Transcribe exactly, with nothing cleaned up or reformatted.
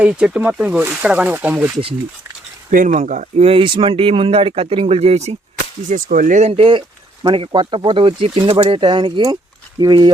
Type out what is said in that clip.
ఈ చెట్టు మొత్తం ఇగో ఇక్కడ కానీ ఒక కొమ్మకు వచ్చేసింది పేను బంక. ఇసుమంటి ముందాడి కత్తిరింపులు చేసి తీసేసుకోవాలి. లేదంటే మనకి కొత్త పూత వచ్చి కింద పడే టయానికి ఇవి.